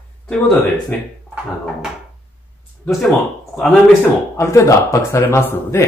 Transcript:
ということでですね、どうしても、ここ穴埋めしてもある程度圧迫されますので、